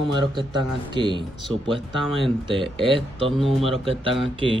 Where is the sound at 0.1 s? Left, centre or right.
Centre.